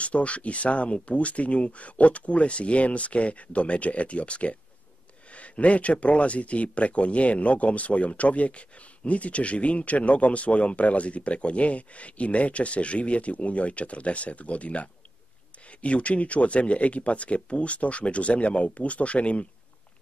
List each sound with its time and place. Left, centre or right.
0.0 s speech: left